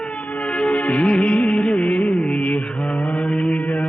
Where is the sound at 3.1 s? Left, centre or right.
Centre.